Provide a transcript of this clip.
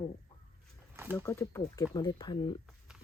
แล้วก็จะปลูกเก็บเมล็ดพันธุ์